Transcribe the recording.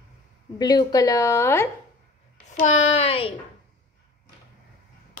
Blue colour 5.